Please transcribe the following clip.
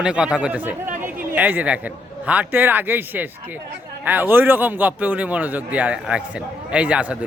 কথা কইতেছে। এই যে দেখেন, হাটের আগেই শেষ। হ্যাঁ, ওই রকম গপ্পে উনি মনোযোগ দিয়ে রাখছেন। এই যে আসাদুল।